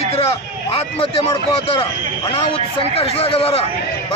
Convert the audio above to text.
ರೈತರ ಆತ್ಮಹತ್ಯೆ ಮಾಡ್ಕೋತಾರ, ಅನಾಹುತ ಸಂಕಷ್ಟದಾಗ ಅದಾರ.